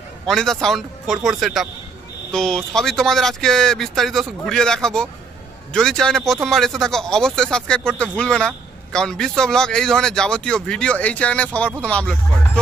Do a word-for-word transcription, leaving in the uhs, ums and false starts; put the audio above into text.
Anita sound four four set up. তো সবই তোমাদের আজকে বিস্তারিত ঘুরিয়ে দেখাবো। যদি চ্যানেলে প্রথমবার এসে থাকো অবশ্যই সাবস্ক্রাইব করতে ভুলবে না, কারণ বিশ্ব ব্লগ এই ধরনের যাবতীয় ভিডিও এই চ্যানেলে সবার প্রথম আপলোড করে। তো।